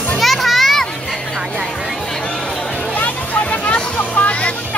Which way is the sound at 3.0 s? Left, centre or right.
Left.